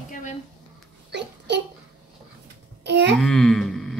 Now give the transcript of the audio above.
Go in.